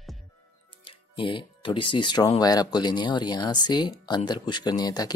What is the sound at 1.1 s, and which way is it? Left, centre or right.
Speech, centre.